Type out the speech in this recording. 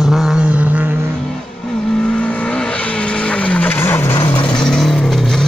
(no speech)